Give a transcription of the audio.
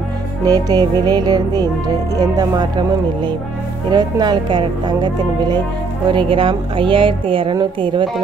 நேற்றைய விலையிலிருந்து இன்று எந்த மாற்றமும் இல்லை. 24 கேரட் தங்கத்தின் விலை ஒரு கிராம் 5224.